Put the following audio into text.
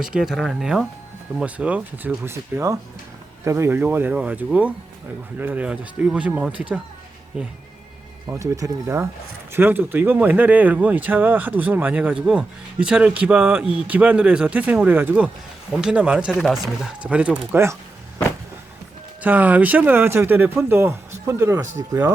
멋있게 달아놨네요. 옆모습 전체적으로 볼 수 있고요. 그 다음에 연료가 내려와가지고, 아이고, 연료가 내려와가지고 여기 보시면 마운트 있죠? 예, 마운트 메탈입니다. 조향 쪽도 이거 뭐 옛날에 여러분 이 차가 하도 우승을 많이 해가지고 이 차를 기반으로 해서 태생으로 해가지고 엄청난 많은 차들이 나왔습니다. 자, 반대쪽 볼까요? 자, 여기 시험 나간 차이기 때문에 폰도를 갈 수도 있고요.